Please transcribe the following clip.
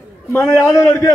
మన యాదవులు అడిగితే.